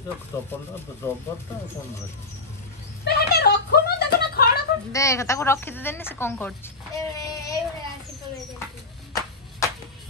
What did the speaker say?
ଚପଲଟା ରବରଟା ଆଉ କଣ? ରଖୁନୁ, ଦେଖୁନ ଖଡ଼। ଦେଖ, ତାକୁ ରଖିଦେନି, ସେ କଣ କରୁଛି।